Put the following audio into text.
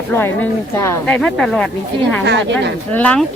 100 จ้า ได้มาตลอดนี่ สี่ห้างวดมานี่ หลัง